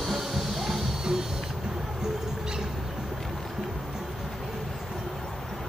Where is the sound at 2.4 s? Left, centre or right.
Centre.